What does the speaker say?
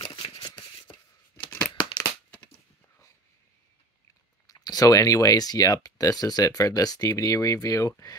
So anyways, yep, this is it for this DVD review.